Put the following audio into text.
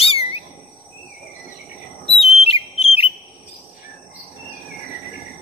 (no speech)